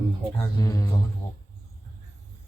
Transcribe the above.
ทาง 2600.